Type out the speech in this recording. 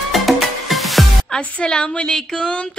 अस्सलामुअलैकुम।